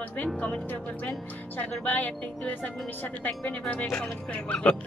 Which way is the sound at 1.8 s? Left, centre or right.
Left.